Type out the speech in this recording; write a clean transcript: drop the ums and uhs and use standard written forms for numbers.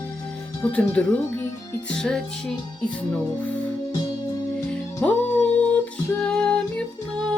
Potem drugi i trzeci i znów. Po drzemie w